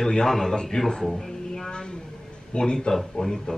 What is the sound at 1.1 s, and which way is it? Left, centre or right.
Music, centre.